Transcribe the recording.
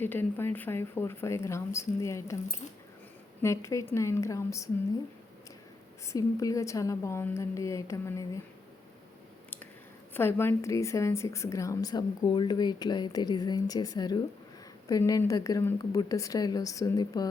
10.545 grams ఉంది ఐటమ్కి. Net weight 9 grams ఉంది. సింపుల్గా చాలా బాగుందండి ఈ ఐటమ్ అనేది. 5.376 grams of gold వెయిట్లో అయితే డిజైన్ చేశారు. పెండెంట్ దగ్గర మనకు బుట్ట స్టైల్ వస్తుంది.